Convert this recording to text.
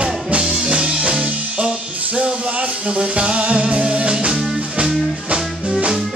Up in cell block number 9.